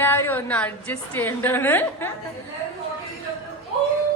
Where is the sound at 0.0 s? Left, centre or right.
Centre.